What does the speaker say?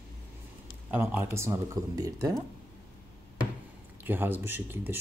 Hemen arkasına bakalım bir de. Cihaz bu şekilde.